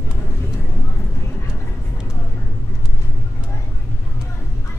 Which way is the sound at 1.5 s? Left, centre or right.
Centre.